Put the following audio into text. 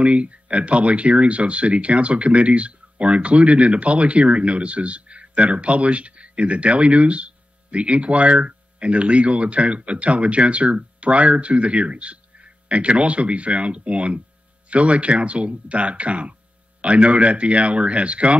At public hearings of city council committees are included in the public hearing notices that are published in the Daily News, the Inquirer, and the Legal Intelligencer prior to the hearings, and can also be found on phillycouncil.com. I know that the hour has come.